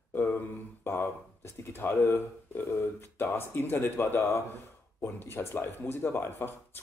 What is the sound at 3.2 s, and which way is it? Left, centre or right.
Speech, left.